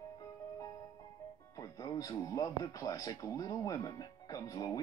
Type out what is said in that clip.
For those who love the classic Little Women comes Louise.